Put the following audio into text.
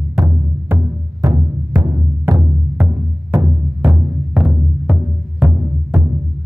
(no speech)